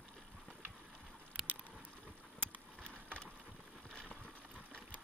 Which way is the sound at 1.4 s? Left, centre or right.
Centre.